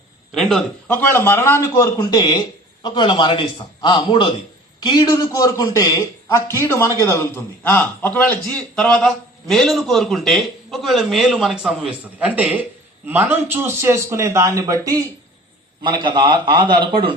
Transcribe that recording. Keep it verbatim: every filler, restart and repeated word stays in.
రెండోది, ఒకవేళ మరణాన్ని కోరుకుంటే ఒకవేళ మరణిస్తాం. ఆ మూడోది, కీడును కోరుకుంటే ఆ కీడు మనకి తగులుతుంది. ఆ ఒకవేళ జీ తర్వాత మేలును కోరుకుంటే ఒకవేళ మేలు మనకి సంభవిస్తుంది. అంటే మనం చూస్ చేసుకునే దాన్ని బట్టి మనకు అది ఆ- ఆధారపడి ఉంటుంది.